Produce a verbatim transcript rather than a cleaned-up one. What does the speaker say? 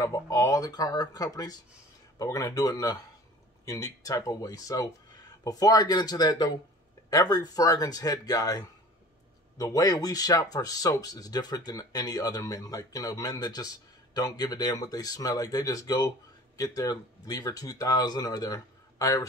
Of all the car companies, but we're gonna do it in a unique type of way. So before I get into that though, every fragrance head guy, the way we shop for soaps is different than any other men. Like, you know, men that just don't give a damn what they smell like. They just go get their Lever two thousand or their Irish.